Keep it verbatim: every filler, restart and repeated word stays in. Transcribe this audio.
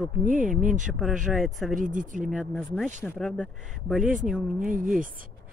Крупнее, меньше поражается вредителями однозначно. Правда, болезни у меня есть.